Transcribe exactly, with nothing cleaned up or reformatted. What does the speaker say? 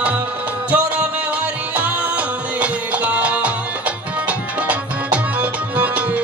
छोरा मैं हरियाणे का।